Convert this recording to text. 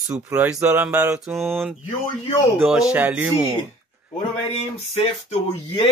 سورپرایز دارم براتون. Yo yo. داشلیمون. برو بریم 0 2 1.